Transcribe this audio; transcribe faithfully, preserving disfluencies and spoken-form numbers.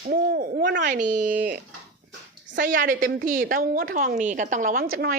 หมูงัวหน่อยนี่ ใส่ยาได้เต็มที่แต่ว่างัวทองนี่ก็ต้องระวังจักหน่อย